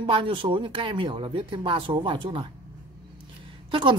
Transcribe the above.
Bao nhiêu số nhưng các em hiểu là viết thêm 3 số vào chỗ này. Thế còn.